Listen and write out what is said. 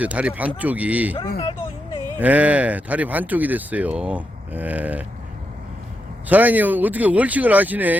다리 반쪽이. 저런 날도 있네. 예, 다리 반쪽이 됐어요. 예. 사장님 어떻게 월식을 하시네.